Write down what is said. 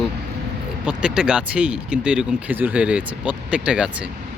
প্রত্যেকটা গাছেই কিন্তু এরকম খেজুর হয়ে রয়েছে, প্রত্যেকটা গাছে।